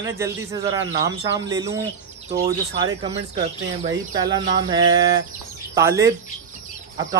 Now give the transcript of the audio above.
मैं जल्दी से ज़रा नाम शाम ले लूँ तो जो सारे कमेंट्स करते हैं भाई। पहला नाम है तालिब।